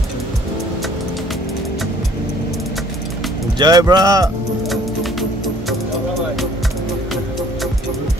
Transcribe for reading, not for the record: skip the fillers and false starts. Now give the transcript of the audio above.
Jai, bro.